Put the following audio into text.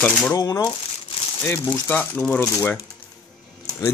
Numero 1 e busta numero 2.